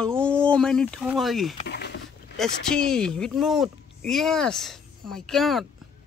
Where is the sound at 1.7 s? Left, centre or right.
Left.